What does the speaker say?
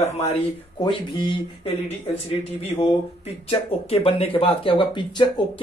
हमारी कोई भी LED LCD TV हो, पिक्चर ओके बनने के बाद क्या होगा, पिक्चर ओके।